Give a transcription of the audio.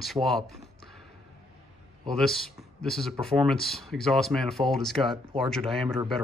Swap. Well, this is a performance exhaust manifold. It's got larger diameter, better